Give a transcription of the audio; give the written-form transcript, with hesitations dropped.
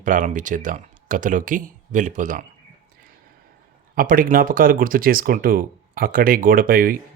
ప్రారంభించేద్దాం. కథలోకి వెళ్ళిపోదాం. అప్పటి జ్ఞాపకాలు గుర్తు చేసుకుంటూ అక్కడే గోడపై